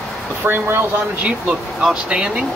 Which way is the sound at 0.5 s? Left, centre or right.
Right.